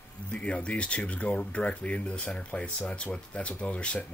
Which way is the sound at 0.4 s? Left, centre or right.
Centre.